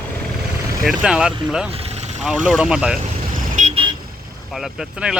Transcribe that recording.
எடுத்தால் நல்லா இருக்கும்ல. நான் உள்ளே விட மாட்டாங்க. பல பிரச்சனைகள்.